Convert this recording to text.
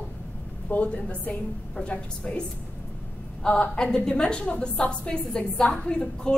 both in the same projective space. And the dimension of the subspace is exactly the